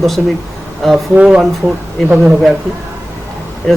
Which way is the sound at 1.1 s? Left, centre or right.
Centre.